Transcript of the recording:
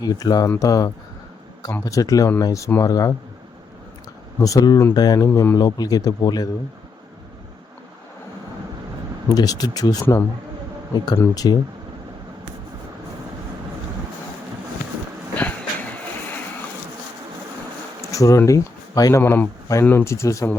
ఇట్లా అంతా కంప చెట్లే ఉన్నాయి సుమారుగా. ముసళ్ళు ఉంటాయని మేము లోపలికి అయితే పోలేదు, జస్ట్ చూసినాం ఇక్కడ నుంచి. చూడండి పైన మనం పైన నుంచి చూసాం.